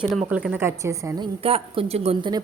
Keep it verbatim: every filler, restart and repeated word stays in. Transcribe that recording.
చిన్న ముక్కల కింద కట్ చేశాను. ఇంకా కొంచెం గొంతునే.